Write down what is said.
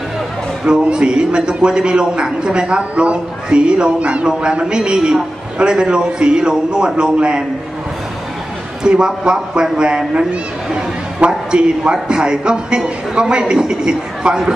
โรงสีมันควรจะมีโรงหนังใช่ไหมครับโรงสีโรงหนังโรงแรมมันไม่มีอีกก็เลยเป็นโรงสีโรงนวดโรงแรม ที่วับวับแวมแวมนั้น วัดจีนวัดไทยก็ไม่ดีฟังดู